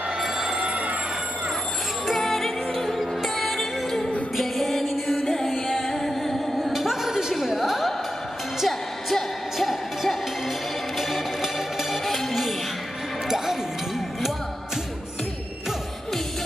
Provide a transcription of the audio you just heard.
따르릉 따르릉 태양이 누나야. 박수 주시고요. 자, 자, 자, 자. Yeah, 따르릉. 1, 2, 3, 4.